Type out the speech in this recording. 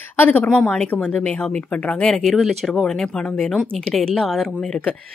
அதுக்கப்புறமா மாணிக்கம் வந்து மேகா மீட் பண்ணுறாங்க. எனக்கு 20 லட்ச ரூபாய் உடனே பணம் வேணும், என்கிட்ட எல்லா ஆதாரமுமே இருக்குது.